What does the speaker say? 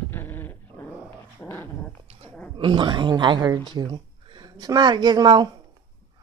Mine, I heard you. What's the matter, Gizmo?